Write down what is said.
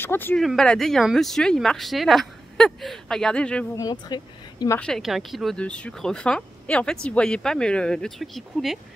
Je continue de me balader, il y a un monsieur, il marchait là. Regardez, je vais vous montrer. Il marchait avec un kilo de sucre fin. Et en fait, il voyait pas, mais le truc, il coulait.